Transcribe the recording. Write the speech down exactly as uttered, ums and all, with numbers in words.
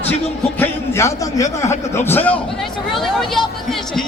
지금 국회의원 야당 여당 할 것 없어요. Whether it's the ruling or the opposition.